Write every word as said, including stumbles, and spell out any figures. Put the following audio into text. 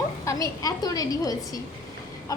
আমি এত রেডি হয়েছি।